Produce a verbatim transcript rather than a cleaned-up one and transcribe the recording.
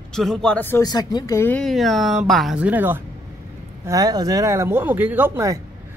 Chuột hôm qua đã xơi sạch những cái bả ở dưới này rồi. Đấy, ở dưới này là mỗi một cái gốc này.